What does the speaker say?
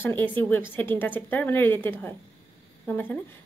AC waves, সেই তিনিটা chapter মানে ৰিলেটেড হয়, গম পাইছেনে?